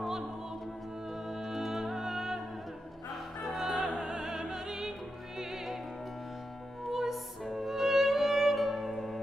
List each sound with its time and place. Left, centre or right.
1.3 s music: centre
4.0 s music: centre
6.9 s music: centre